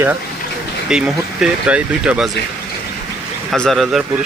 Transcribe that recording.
এই মুহূর্তে প্রায় 2টা বাজে। হাজার হাজার পুরুষ।